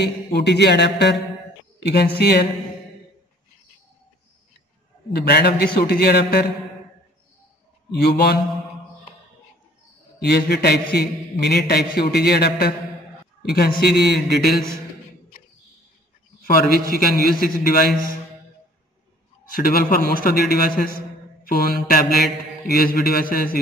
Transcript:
OTG adapter. You can see here the brand of this OTG adapter, Ubon USB Type-C mini Type-C OTG adapter. You can see the details for which you can use this device. Suitable for most of the devices, phone, tablet, USB devices,